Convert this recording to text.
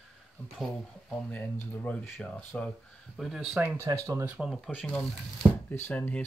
and pull on the ends of the Rotorshaft. So we'll do the same test on this one. We're pushing on this end here.